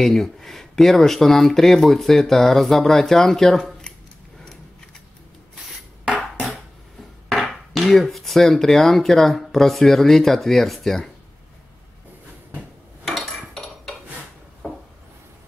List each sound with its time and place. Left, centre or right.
0.0 s speech: centre
6.0 s music: right
7.2 s speech: centre